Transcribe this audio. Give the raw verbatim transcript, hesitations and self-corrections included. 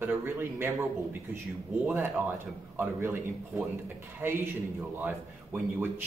but are really memorable because you wore that item on a really important occasion in your life when you